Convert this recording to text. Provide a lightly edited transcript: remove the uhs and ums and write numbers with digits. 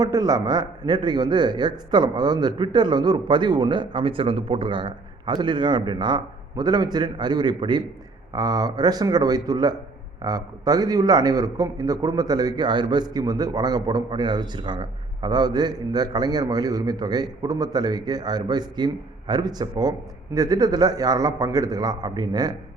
மட்டும் இல்லாமல் நேற்றைக்கு வந்து எக்ஸ் தளம், அதாவது இந்த ட்விட்டரில் வந்து ஒரு பதிவு ஒன்று அமைச்சர் வந்து போட்டிருக்காங்க. அது சொல்லியிருக்காங்க அப்படின்னா, முதலமைச்சரின் அறிவுரைப்படி ரேஷன் கார்டு வைத்துள்ள தகுதியுள்ள அனைவருக்கும் இந்த குடும்ப தலைவிக்கு 1000 ரூபாய் ஸ்கீம் வந்து வழங்கப்படும் அப்படின்னு அறிவிச்சிருக்காங்க. அதாவது இந்த கலைஞர் மகளிர் உரிமைத் தொகை குடும்ப தலைவிக்கு 1000 ரூபாய் ஸ்கீம் அறிவித்தப்போ இந்த திட்டத்தில் யாரெல்லாம் பங்கெடுத்துக்கலாம் அப்படின்னு.